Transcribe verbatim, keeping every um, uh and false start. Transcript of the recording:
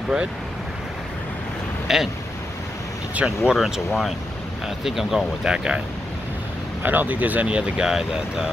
Bread, and he turned water into wine. I think I'm going with that guy. I don't think there's any other guy that uh,